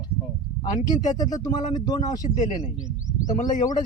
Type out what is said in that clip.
हो. आणखीन त्याच्यातलं तुम्हाला मी दोन औषध दिले नाही, तर म्हणलं एवढं.